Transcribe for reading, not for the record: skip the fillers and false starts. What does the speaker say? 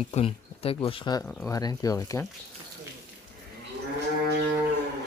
Mumkin. Tak boshqa variant yo'q ekan.